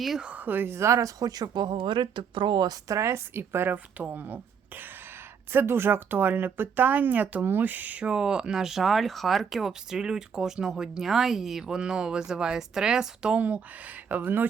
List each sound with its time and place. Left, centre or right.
0.2 s a woman's voice: centre; by 1.7 s right
2.5 s speech: right
2.8 s a woman's voice: right